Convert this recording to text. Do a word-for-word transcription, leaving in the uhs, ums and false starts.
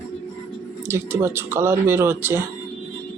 দেখতে পাচ্ছ কালার বের হচ্ছে।